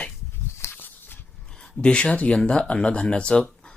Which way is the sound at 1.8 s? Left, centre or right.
Left.